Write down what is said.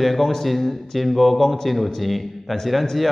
然讲真无讲真有钱，但是咱只要。